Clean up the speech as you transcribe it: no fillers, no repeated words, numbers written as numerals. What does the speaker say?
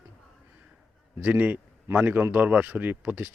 যিনি মানিকগঞ্জ দরবার শরীফ প্রতিষ্ঠা।